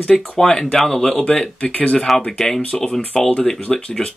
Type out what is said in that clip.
Did quieten down a little bit because of how the game sort of unfolded. It was literally just